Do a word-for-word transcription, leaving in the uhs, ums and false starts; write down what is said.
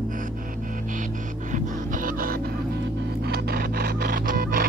(no speech)